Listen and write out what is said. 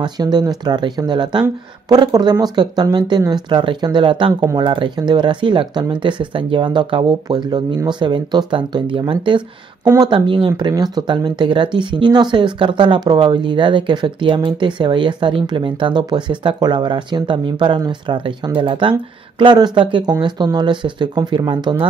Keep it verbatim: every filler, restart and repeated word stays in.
De nuestra región de Latam. Pues recordemos que actualmente en nuestra región de Latam como la región de Brasil actualmente se están llevando a cabo pues los mismos eventos tanto en diamantes como también en premios totalmente gratis, y no se descarta la probabilidad de que efectivamente se vaya a estar implementando pues esta colaboración también para nuestra región de Latam. Claro está que con esto no les estoy confirmando nada.